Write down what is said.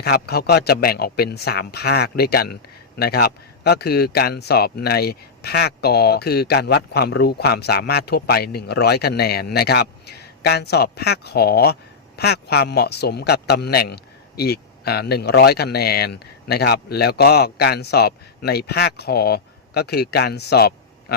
ครับเขาก็จะแบ่งออกเป็น 3 ภาคด้วยกันนะครับ ก็คือการสอบในภาคกคือการวัดความรู้ความสามารถทั่วไป 100 คะแนนนะครับ การสอบภาคขอภาคความเหมาะสมกับตำแหน่งอีก100 คะแนนนะครับ แล้วก็การสอบในภาคคอก็คือการสอบ